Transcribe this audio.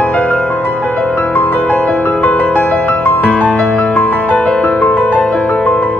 (no speech)